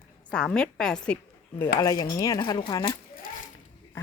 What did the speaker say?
3 เมตร 80หรืออะไรอย่างเงี้ยนะคะ ลูกค้านะ